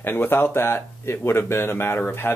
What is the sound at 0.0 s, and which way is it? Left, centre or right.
Speech, left.